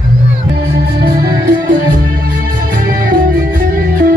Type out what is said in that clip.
(no speech)